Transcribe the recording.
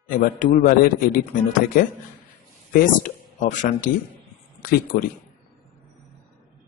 এবার টুলবারের edit menu থেকে পেস্ট অপশানটি ক্লিক করি।